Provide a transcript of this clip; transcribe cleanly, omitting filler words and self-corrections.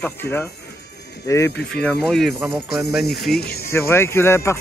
Partie-là. Et puis finalement, il est vraiment quand même magnifique. C'est vrai que la partie